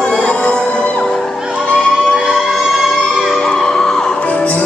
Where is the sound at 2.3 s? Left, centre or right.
Centre.